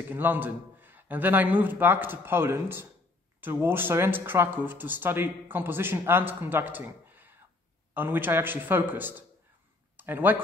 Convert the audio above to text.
In London. And then I moved back to Poland, to Warsaw and Kraków, to study composition and conducting, on which I actually focused. And why